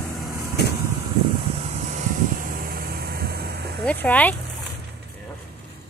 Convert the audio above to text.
Good try. Yeah.